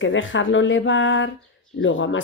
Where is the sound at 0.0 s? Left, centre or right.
Left.